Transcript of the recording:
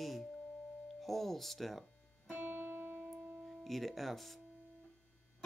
E, whole step, E to F.